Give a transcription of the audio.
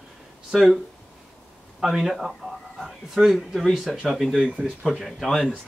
So, I mean, through the research I've been doing for this project, I understand.